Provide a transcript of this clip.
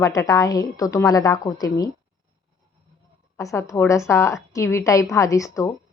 बटाटा आहे तो तुम्हाला दाखवते मी. असा थोडासा किवी टाईप हा दिसतो.